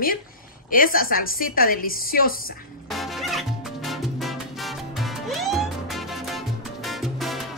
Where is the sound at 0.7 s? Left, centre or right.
Left.